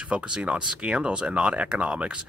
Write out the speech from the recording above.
Focusing on scandals and not economics.